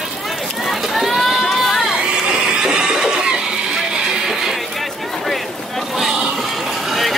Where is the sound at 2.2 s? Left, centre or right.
Right.